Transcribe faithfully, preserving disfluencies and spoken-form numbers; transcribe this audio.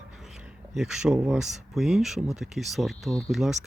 Якщо у вас по-іншому такий сорт, то, будь ласка,